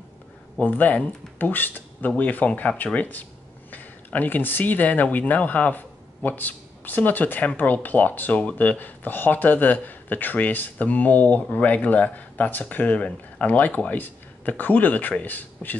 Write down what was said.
We'll then boost the waveform capture rates. And you can see there now we now have what's similar to a temporal plot. So the hotter the trace, the more regular that's occurring. And likewise, the cooler the trace, which is